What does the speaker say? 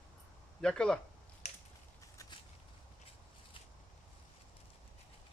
Yakala.